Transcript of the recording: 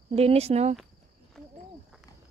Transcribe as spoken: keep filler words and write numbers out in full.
Linis, no? Oo.